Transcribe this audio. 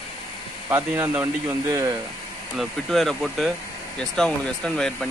பார்த்தீங்கன்னா அந்த வண்டிக்கு வந்து அந்த பிட் வயரை போட்டு எக்ஸ்ட்ரா உங்களுக்கு எக்ஸ்டன் வயர் பண்ணி.